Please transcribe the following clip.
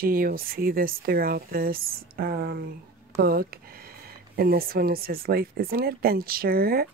You'll see this throughout this book. And this one, it says, life is an adventure.